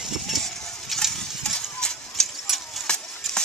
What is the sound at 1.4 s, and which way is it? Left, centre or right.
Horse, centre.